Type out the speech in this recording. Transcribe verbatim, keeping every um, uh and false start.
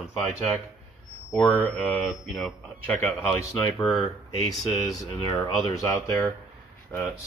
Fitech, or uh, you know, check out Holley Sniper, Aces, and there are others out there. Uh,